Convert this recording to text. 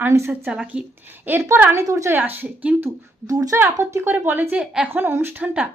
আনিসার চালাকি। এরপর আনি দুর্জয় আসে, কিন্তু দুর্জয় আপত্তি করে বলে যে এখন অনুষ্ঠানটা